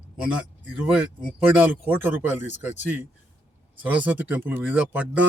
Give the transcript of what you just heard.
మొన్న 34 కోట్ల రూపాయలు తీసుకొచ్చి సరస్వతి టెంపుల్ మీద 14.